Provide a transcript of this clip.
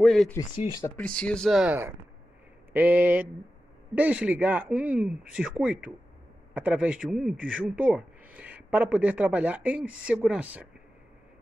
O eletricista precisa desligar um circuito através de um disjuntor para poder trabalhar em segurança.